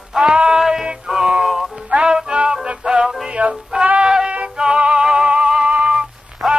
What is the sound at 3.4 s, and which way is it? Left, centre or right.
Music, right.